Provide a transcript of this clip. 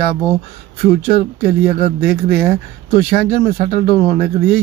वो फ्यूचर के लिए अगर देख रहे हैं तो शेंजन में सेटल डाउन होने के लिए।